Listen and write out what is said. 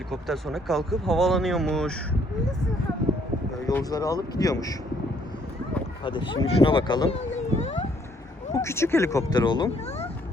Helikopter sonra kalkıp havalanıyormuş. Yolcuları alıp gidiyormuş. Hadi şimdi şuna bakalım. Bu küçük helikopter oğlum.